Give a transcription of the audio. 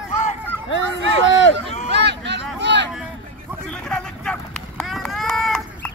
Hand in the dirt.